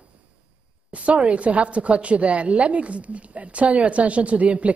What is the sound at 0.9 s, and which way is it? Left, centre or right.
A woman's voice, right.